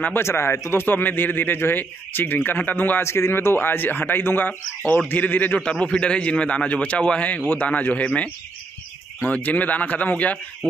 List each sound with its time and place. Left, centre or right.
0.1 s a man's voice: left
3.0 s a man's voice: left
5.6 s a man's voice: centre